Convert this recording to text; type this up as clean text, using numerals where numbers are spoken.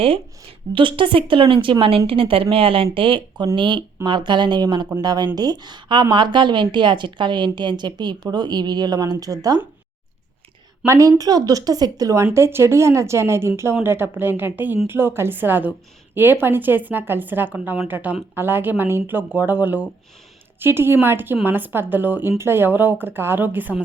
దుష్ట శక్తుల నుంచి మన ఇంటిని తరిమేయాలంటే కొన్ని మార్గాలు అనేవి మనకు ఉండవండి. ఆ మార్గాలు ఏంటి, ఆ చిట్కాలు ఏంటి అని చెప్పి ఇప్పుడు ఈ వీడియోలో మనం చూద్దాం. మన ఇంట్లో దుష్ట శక్తులు అంటే చెడు ఎనర్జీ అనేది ఇంట్లో ఉండేటప్పుడు ఏంటంటే ఇంట్లో కలిసి రాదు, ఏ పని చేసినా కలిసి రాకుండా ఉండటం, అలాగే మన ఇంట్లో గొడవలు, చీటికి మాటికి మనస్పర్ధలు, ఇంట్లో ఎవరో ఒకరికి ఆరోగ్య సమస్యలు.